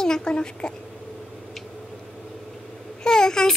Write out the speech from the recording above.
いな、この服。ふう、半。